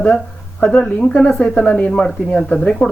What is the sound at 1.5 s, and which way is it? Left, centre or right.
Speech, left.